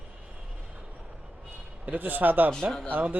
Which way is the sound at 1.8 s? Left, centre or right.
Right.